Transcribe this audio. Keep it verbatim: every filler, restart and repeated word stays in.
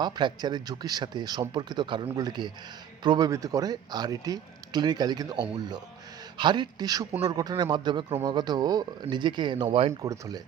ফ্র্যাকচারের ঝুঁকির সাথে সম্পর্কিত কারণগুলিকে প্রভাবিত করে, আর এটি ক্লিনিক্যালি কিন্তু অমূল্য। হাড়ের টিস্যু পুনর্গঠনের মাধ্যমে ক্রমাগত নিজেকে নবায়ন করে তোলে।